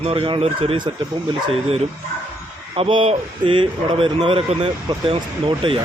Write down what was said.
കിടന്നുറങ്ങാനുള്ള ഒരു ചെറിയ സെറ്റപ്പും ഇതിൽ ചെയ്തു തരും. അപ്പോൾ ഈ ഇവിടെ വരുന്നവരൊക്കെ ഒന്ന് പ്രത്യേകം നോട്ട് ചെയ്യുക.